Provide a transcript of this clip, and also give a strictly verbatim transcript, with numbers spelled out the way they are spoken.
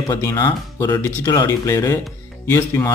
பார்த்தீங்கன்னா ஒரு digital audio player, U S B.